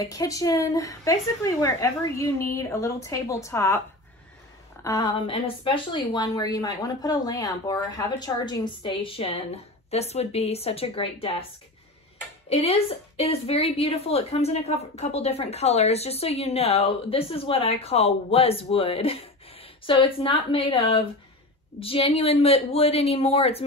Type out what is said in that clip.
The kitchen, basically wherever you need a little tabletop, and especially one where you might want to put a lamp or have a charging station, this would be such a great desk. It is very beautiful. It comes in a couple different colors. Just so you know, this is what I call was wood. So it's not made of genuine wood anymore. It's